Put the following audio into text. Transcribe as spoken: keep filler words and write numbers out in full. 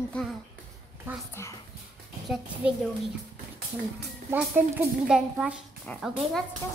Faster. Let's video him. Nothing could be done faster. Okay, let's just.